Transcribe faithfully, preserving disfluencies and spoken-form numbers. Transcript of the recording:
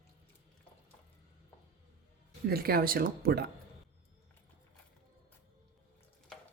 ഇതിലേക്ക് ആവശ്യമുള്ള ഉപ്പിടാം.